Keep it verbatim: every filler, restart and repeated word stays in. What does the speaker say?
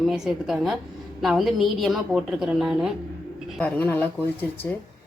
கம்மியாக சேர்த்துக்காங்க. நான் வந்து மீடியமாக போட்டிருக்கிறேன் நான். பாருங்கள், நல்லா கொதிச்சிருச்சு.